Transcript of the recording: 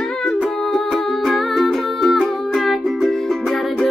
I'm alright. Gotta go.